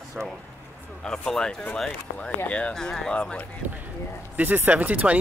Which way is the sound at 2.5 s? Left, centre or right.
Centre.